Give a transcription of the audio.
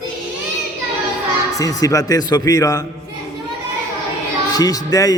Scene সিফাতে সফিরা, শীষ দেয়।